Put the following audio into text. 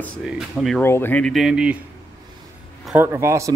Let's see, let me roll the handy dandy cart of awesome.